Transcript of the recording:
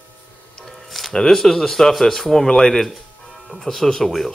Now this is the stuff that's formulated for Susah wheels.